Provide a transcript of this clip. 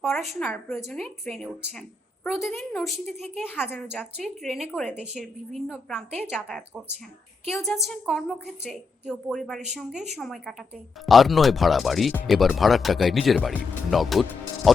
পড়াশোনার প্রয়োজনে ট্রেনে উঠছেন। প্রতিদিন নরসিংদী থেকে হাজারো যাত্রী ট্রেনে করে দেশের বিভিন্ন প্রান্তে যাতায়াত করছেন। কেউ যাচ্ছেন কর্মক্ষেত্রে, কেউ পরিবারের সঙ্গে সময় কাটাতে। আর নয় ভাড়া বাড়ি, এবার ভাড়ার টাকায় নিজের বাড়ি। নগদ।